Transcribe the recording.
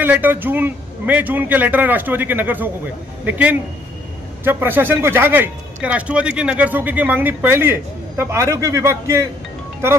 Letter जून मई जून के letter राष्ट्रवादी के नगर सेवकों के, लेकिन जब प्रशासन को जाग आई कि राष्ट्रवादी के नगर सेवकों की मांगनी पहली है, तब आरोग्य विभाग के तरफ।